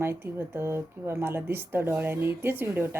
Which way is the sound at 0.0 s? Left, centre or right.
Right.